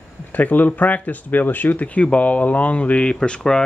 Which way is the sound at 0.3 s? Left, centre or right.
Left.